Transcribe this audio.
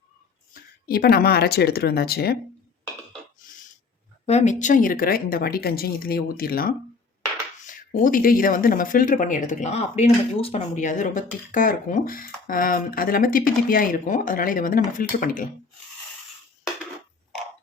இப்போ நம்ம அரைச்சி எடுத்துகிட்டு வந்தாச்சு. இப்போ மிச்சம் இருக்கிற இந்த வடிகஞ்சி இதுலேயே ஊற்றிடலாம். ஊற்றிட்டு இதை வந்து நம்ம ஃபில்ட்ரு பண்ணி எடுத்துக்கலாம். அப்படியே நம்ம யூஸ் பண்ண முடியாது, ரொம்ப திக்காக இருக்கும். அது இல்லாமல் திப்பி திப்பியாக இருக்கும். அதனால் இதை வந்து நம்ம ஃபில்ட்ரு பண்ணிக்கலாம்.